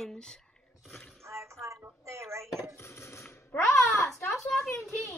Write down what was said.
Alright, fine. We'll stay right here. Bruh, stop swapping teams.